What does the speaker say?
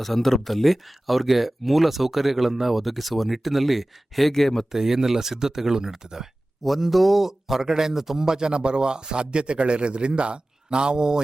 ಸಂದರ್ಭದಲ್ಲಿ ಅವ್ರಿಗೆ ಮೂಲ ಸೌಕರ್ಯಗಳನ್ನು ಒದಗಿಸುವ ನಿಟ್ಟಿನಲ್ಲಿ ಹೇಗೆ ಮತ್ತೆ ಏನೆಲ್ಲ ಸಿದ್ಧತೆಗಳು ನಡೀತಿದ್ದಾವೆ? ಒಂದು, ಹೊರಗಡೆಯಿಂದ ತುಂಬ ಜನ ಬರುವ ಸಾಧ್ಯತೆಗಳಿರೋದ್ರಿಂದ ನಾವು.